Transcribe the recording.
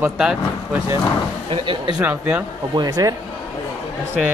iPod Touch, puede ser. Es una opción. O puede ser.